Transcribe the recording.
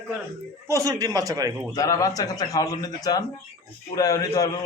প্রচুর ডিম বাচ্চা করে কবুতর। যারা বাচ্চা কাচ্চা খাওয়ার জন্য নিতে চান, পুরাও নিতে পারবেন।